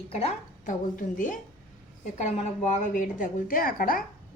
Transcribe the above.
ఇక్కడ తగులుతుంది. ఇక్కడ మనకు బాగా వేడి తగిలితే అక్కడ.